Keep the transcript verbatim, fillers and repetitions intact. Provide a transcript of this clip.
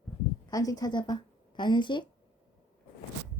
간식 찾아봐. 간식.